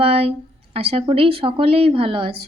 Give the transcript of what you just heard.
আশা করি সকলেই ভালো আছো।